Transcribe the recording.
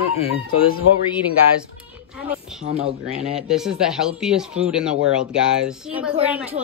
So this is what we're eating, guys. Pomegranate. This is the healthiest food in the world, guys. According to